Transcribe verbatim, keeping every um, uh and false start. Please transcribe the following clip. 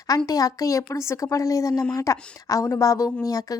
అంటే అక్క ఎప్పుడు సుఖపడలేదన్నమాట. అవును బాబు, మీ అక్క.